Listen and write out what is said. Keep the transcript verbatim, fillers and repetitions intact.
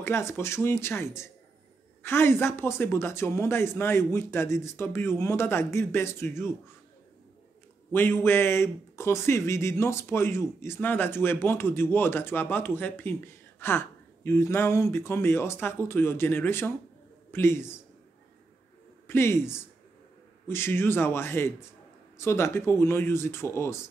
Class pursuing child. How is that possible that your mother is now a witch that is disturbing you, mother that give birth to you? When you were conceived, he did not spoil you. It's now that you were born to the world that you are about to help him. Ha! You now become a obstacle to your generation? Please, please, we should use our head so that people will not use it for us.